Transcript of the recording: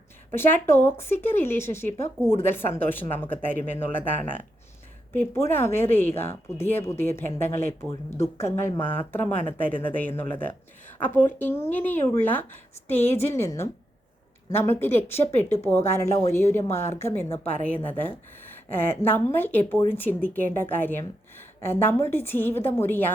പക്ഷേ ആ toxic relationship കൂടുതൽ സന്തോഷം നമുക്ക് തരുമെന്നുള്ളതാണ്. അപ്പോൾ എപ്പോഴും അവെയർ ചെയ്യുക, പുതിയ പുതിയ ബന്ധങ്ങൾ എപ്പോഴും ദുഃഖങ്ങൾ മാത്രമാണ് തരുന്നത് എന്നുള്ളത്. അപ്പോൾ ഇങ്ങനെയുള്ള സ്റ്റേജിൽ നിന്നും നമ്മൾക്ക് രക്ഷപ്പെട്ടു പോകാനുള്ള ഒരേ ഒരു മാർഗമെന്ന് പറയുന്നത്, നമ്മൾ എപ്പോഴും ചിന്തിക്കേണ്ട കാര്യം, നമ്മളുടെ ജീവിതം ഒരു